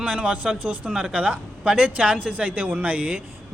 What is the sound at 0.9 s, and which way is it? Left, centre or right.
A man's voice, centre.